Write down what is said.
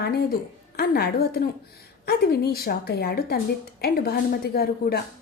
రాలేదు అన్నాడు అతను. అది విని షాక్ అయ్యాడు తన్విత్ అండ్ భానుమతి గారు కూడా.